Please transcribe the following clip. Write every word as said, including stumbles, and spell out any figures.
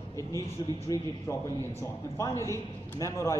It needs to be treated properly and so on. And finally, memorize.